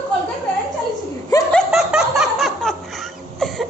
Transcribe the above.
Colgate brand ଚାଲିଛି କି?